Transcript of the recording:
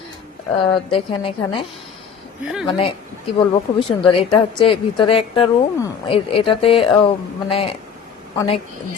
দেখেন এখানে মানে কি বলবো, খুবই সুন্দর। এটা হচ্ছে ভিতরে একটা রুম, এটাতে মানে অনেক।